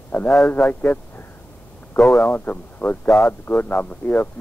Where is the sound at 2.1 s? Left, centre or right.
Left.